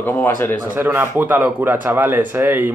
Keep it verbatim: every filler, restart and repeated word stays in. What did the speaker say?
¿Cómo va a ser eso? Va a ser una puta locura, chavales, eh. Y